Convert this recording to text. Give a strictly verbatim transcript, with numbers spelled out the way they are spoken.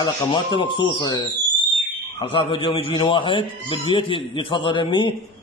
الحلقة مالته مقصوصة، أخاف اليوم يجيني واحد بالبيت يتفضل يمي.